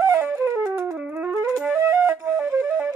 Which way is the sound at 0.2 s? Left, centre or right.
Right.